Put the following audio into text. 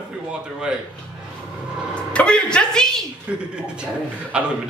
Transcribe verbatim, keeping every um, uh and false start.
Walter White. Come here, Jesse! I don't even.